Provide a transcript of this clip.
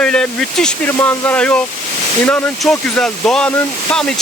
Böyle müthiş bir manzara yok. İnanın çok güzel. Doğanın tam